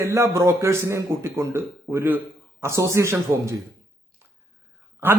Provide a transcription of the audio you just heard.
എല്ലാ ബ്രോക്കേഴ്സിനെയും കൂട്ടിക്കൊണ്ട് ഒരു അസോസിയേഷൻ ഫോം ചെയ്തു.